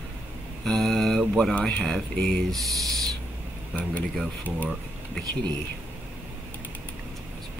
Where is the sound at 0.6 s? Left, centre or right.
Centre.